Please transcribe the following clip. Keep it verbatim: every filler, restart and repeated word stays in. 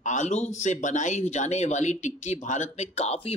आलू से बनाई जाने वाली टिक्की भारत में काफी।